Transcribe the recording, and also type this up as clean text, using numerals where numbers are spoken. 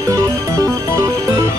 (no speech)